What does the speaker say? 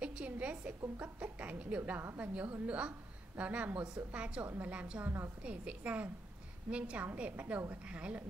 Exchange Rate sẽ cung cấp tất cả những điều đó và nhiều hơn nữa. Đó là một sự pha trộn mà làm cho nó có thể dễ dàng, nhanh chóng để bắt đầu gặt hái lợi.